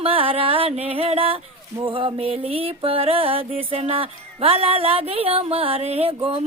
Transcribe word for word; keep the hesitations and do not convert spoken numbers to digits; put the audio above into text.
મારા નેહડા, મોહ મેલી પરદેશના, વાલા લાગે અમારે ગોમ.